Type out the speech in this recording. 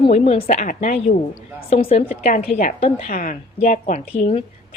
มุยเมืองสะอาดน่าอยู่ ส่งเสริมจัดการขยะต้นทาง แยกก่อนทิ้ง